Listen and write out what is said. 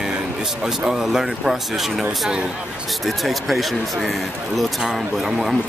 And it's a learning process, you know, so it takes patience and a little time, but I'm gonna